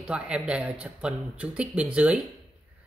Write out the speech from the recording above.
Thoại em để ở phần chú thích bên dưới.